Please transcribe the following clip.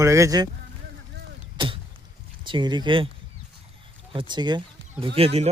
পড়ে গেছে, চিংড়িকে হচ্ছে গিয়ে ঢুকিয়ে দিল।